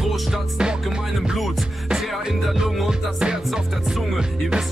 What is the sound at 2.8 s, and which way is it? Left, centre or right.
Music, centre.